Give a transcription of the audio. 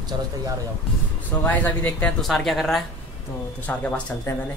चलो तैयार हो जाओ। सो गाइस अभी देखते हैं तुषार क्या कर रहा है, तो तुषार के पास चलते हैं पहले।